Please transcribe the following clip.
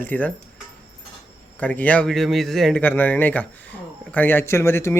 तिथं, कारण की ह्या व्हिडिओ मी इथं एंड करणार आहे, नाही का? कारण की ॲक्च्युअलमध्ये तुम्ही.